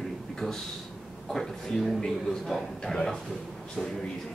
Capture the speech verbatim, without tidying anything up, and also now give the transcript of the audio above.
Because quite a few neighbours' dog died after surgery.